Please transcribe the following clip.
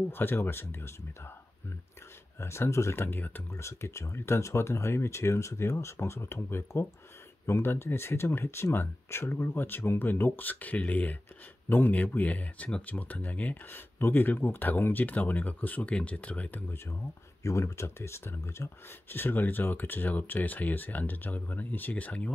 화재가 발생되었습니다. 산소 절단기 같은 걸로 썼겠죠. 일단 소화된 화염이 재연소되어 소방서로 통보했고 용단 전에 세정을 했지만 철골과 지붕부의 녹 스케일 내에, 녹 내부에 생각지 못한 양의 녹이 결국 다공질이다 보니까 그 속에 이제 들어가 있던 거죠. 유분이 부착되어 있었다는 거죠. 시설관리자와 교체 작업자의 사이에서의 안전작업에 관한 인식의 상의와